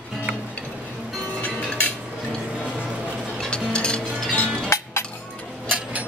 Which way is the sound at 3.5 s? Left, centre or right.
Centre.